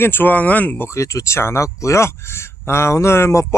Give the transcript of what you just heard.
조항은 뭐 그게 좋지 않았고요. 오늘 뭐.